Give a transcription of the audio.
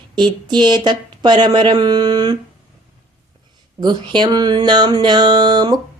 इत्येतत् परमरं गुह्यं नाम्ना।